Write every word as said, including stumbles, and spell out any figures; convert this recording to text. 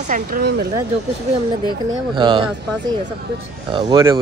Centre में मिल रहा है जो कुछ भी हमने देखने है होटल के हाँ। आसपास ही है सब कुछ। हाँ वो रे।